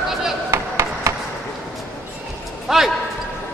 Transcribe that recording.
Fight!